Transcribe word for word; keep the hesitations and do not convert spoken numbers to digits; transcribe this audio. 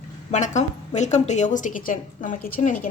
வணக்கம், welcome to Yogasri kitchen. நம்ம kitchen இன்றைக்கி.